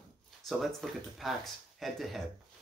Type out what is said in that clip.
So let's look at the packs head to head.